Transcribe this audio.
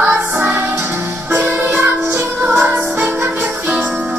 Sleigh. Giddy up, jingle horse, pick up your feet.